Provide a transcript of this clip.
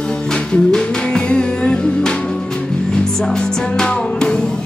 Soft and lonely.